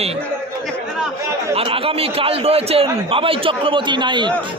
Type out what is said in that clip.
আর আগামীকাল রয়েছেন বাবাই চক্রবর্তী নাইট।